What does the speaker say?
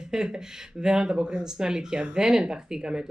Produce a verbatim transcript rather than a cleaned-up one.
Δεν ανταποκρίνεται στην αλήθεια. Δεν ενταχθήκαμε.